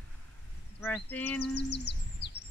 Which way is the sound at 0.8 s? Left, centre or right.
Centre.